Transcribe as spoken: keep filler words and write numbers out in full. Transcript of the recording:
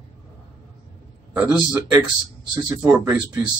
Now this is an x sixty-four based P C.